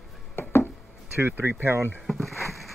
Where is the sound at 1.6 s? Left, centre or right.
Right.